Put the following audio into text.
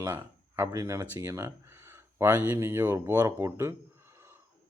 அப்படின்னு நினச்சிங்கன்னா வாங்கி நீங்கள் ஒரு போரை போட்டு.